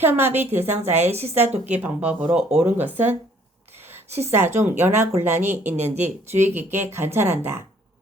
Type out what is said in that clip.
편마비 대상자의 식사 돕기 방법으로 옳은 것은? 식사 중 연하곤란이 있는지 주의 깊게 관찰한다.